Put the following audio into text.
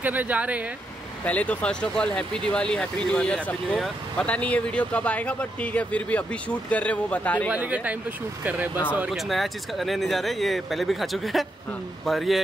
करने जा रहे हैं। पहले तो first of all happy Diwali, happy new year सबको। पता नहीं ये वीडियो कब आएगा, बट ठीक है, फिर भी अभी शूट कर रहे हैं वो बता रहे हैं। दिवाली के टाइम पे शूट कर रहे हैं बस, और क्या। कुछ नया चीज करने नहीं जा रहे, ये पहले भी खा चुके हैं। पर ये।